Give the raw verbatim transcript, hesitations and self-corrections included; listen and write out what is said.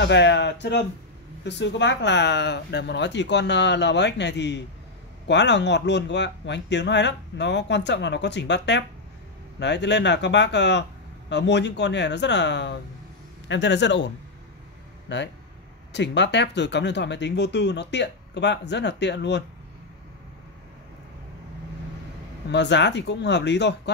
Về chất âm, thực sự các bác là để mà nói thì con lờ ba ích này thì quá là ngọt luôn các bạn, oánh tiếng nó hay lắm, nó quan trọng là nó có chỉnh bass tép. Đấy, thế nên là các bác uh, uh, mua những con này nó rất là, em thấy là rất là ổn. Đấy, chỉnh bass tép rồi cắm điện thoại máy tính vô tư, nó tiện các bạn, rất là tiện luôn. Mà giá thì cũng hợp lý thôi.